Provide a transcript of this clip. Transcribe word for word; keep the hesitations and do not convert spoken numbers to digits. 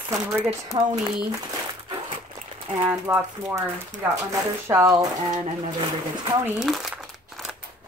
Some rigatoni and lots more. We got another shell and another rigatoni.